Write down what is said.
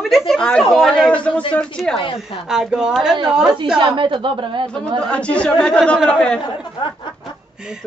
Me decepcione. Agora nós vamos sortear. Agora, nossa. Atingir a meta, dobra a meta. Vamos atingir a meta, dobra a meta. Muito.